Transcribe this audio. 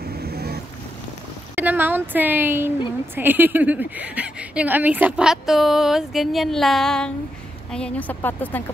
Na mountain, mountain. Yung aming sapatos, ganyan lang. Ayan yung sapatos ng